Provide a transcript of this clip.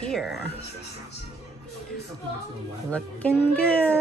Here. Looking good.